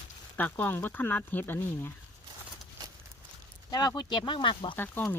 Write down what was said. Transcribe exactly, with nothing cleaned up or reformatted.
ตากล้องบ่ถนัดเฮ็ดอันนี้แหม แต่ว่าผู้เจ็บมากๆบอก ตากล้อง.